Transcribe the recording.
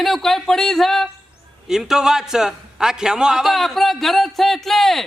એનું કોઈ પડી છે? એમ તો વાત છે, આ ખેમો આ તો આવે ને. આપણા ઘર જ છે એટલે.